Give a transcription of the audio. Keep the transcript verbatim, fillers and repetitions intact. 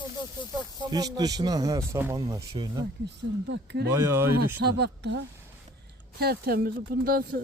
Ondan sonra bak Hiç samanlar. Dışına he samanlar şöyle. Bak göstereyim. Bak görüyor musun? Bayağı ayrıştı. Tabakta. Tertemiz. Bundan sonra.